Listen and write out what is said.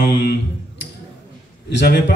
J'avais pas.